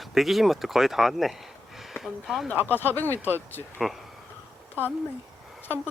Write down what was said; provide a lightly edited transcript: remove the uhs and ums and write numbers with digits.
120m 거의 다 왔네. 다 왔네. 아까 400m였지? 응. 다 왔네. 3분.